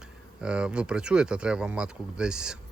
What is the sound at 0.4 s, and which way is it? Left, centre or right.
Speech, centre.